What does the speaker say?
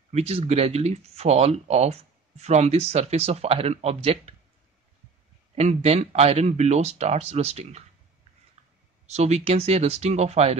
which is gradually fall off from the surface of iron object, and then iron below starts rusting. So we can say rusting of iron.